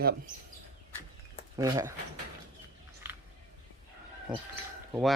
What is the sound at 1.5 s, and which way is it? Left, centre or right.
Speech, centre.